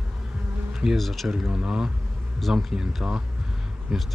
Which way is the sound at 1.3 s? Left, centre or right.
Centre.